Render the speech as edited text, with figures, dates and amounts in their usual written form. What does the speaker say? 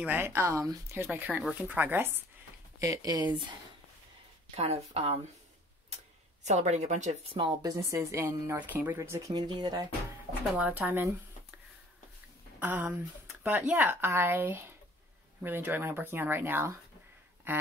Anyway, here's my current work in progress. It is kind of celebrating a bunch of small businesses in North Cambridge, which is a community that I spend a lot of time in. But yeah, I really enjoy what I'm working on right now.